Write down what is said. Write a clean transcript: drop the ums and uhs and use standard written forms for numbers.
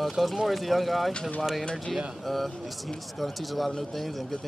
Coach Moore is a young guy, has a lot of energy. He's going to teach a lot of new things and good things.